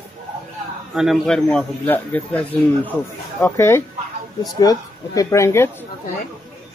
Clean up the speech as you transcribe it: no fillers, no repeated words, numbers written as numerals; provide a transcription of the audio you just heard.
أنا غير موافق، لا، قلت لازم نشوف. Okay, it's good. Okay, bring it. Okay.